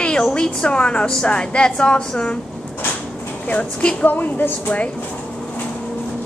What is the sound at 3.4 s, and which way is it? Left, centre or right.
Speech, left.